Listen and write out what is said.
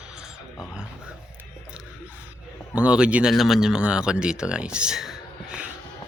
Oh, ha? Mga original naman yung mga kon dito, guys.